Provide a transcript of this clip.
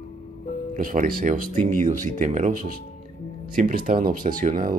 Los fariseos tímidos y temerosos siempre estaban obsesionados.